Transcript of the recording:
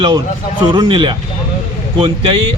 लावून चोरून नेल्या. कोणत्याही.